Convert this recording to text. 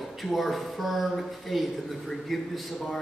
to our firm faith in the forgiveness of our